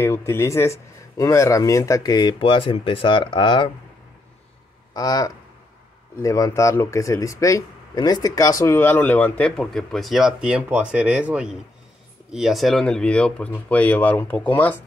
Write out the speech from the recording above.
Utilices una herramienta que puedas empezar a levantar lo que es el display. En este caso yo ya lo levanté porque pues lleva tiempo hacer eso y hacerlo en el video pues nos puede llevar un poco más.